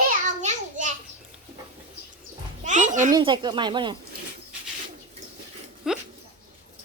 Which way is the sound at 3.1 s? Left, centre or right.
Centre.